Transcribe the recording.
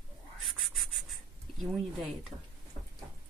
Ему не до этого.